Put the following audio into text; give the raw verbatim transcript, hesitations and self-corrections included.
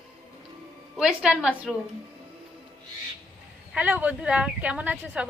Western mushroom. Hello বন্ধুরা, কেমন আছে সবাই?